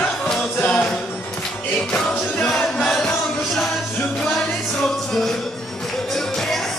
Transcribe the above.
Et quand je donne ma langue au chat, je vois les autres. Tout prêt à